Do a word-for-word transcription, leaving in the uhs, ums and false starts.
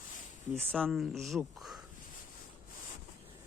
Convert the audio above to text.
Nissan Juke.